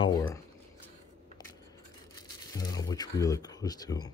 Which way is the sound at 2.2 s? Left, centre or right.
Centre.